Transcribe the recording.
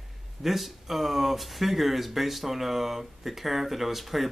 This figure is based on the character that was played